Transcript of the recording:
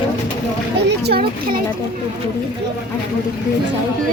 চড়ক মেলাটা একটু ঘুরি আর ওদিক দিয়ে যাই।